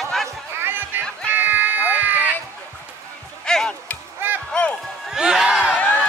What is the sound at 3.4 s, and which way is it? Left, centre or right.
Music, centre.